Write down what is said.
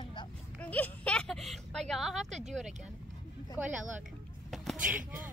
Yeah. My God, I'll have to do it again. Коля, look.